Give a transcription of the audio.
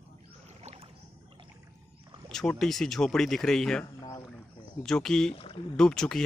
छोटी सी झोपड़ी दिख रही है जो कि डूब चुकी।